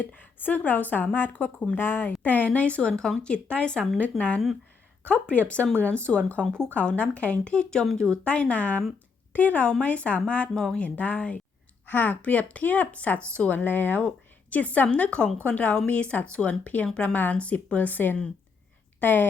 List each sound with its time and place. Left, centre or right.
0.0 s speech: left
1.5 s speech: centre
1.8 s speech: left
2.2 s speech: left
4.1 s speech: centre
5.9 s a woman's voice: centre